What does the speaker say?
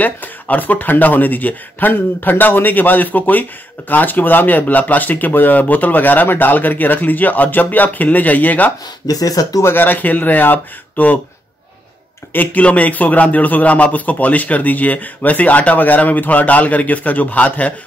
और उसको ठंडा होने दीजिए। ठंडा होने के बाद इसको कोई कांच के बादाम या प्लास्टिक के बोतल वगैरह में डाल करके रख लीजिए। और जब भी आप खेलने जाइएगा, जैसे सत्तू वगैरह खेल रहे हैं आप, तो 1 किलो में 100 ग्राम 150 ग्राम आप उसको पॉलिश कर दीजिए। वैसे ही आटा वगैरह में भी थोड़ा डाल करके इसका जो भात है।